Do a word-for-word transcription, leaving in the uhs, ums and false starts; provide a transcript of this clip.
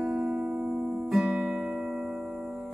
(no speech)